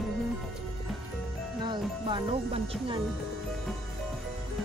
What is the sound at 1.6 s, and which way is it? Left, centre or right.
Speech, centre.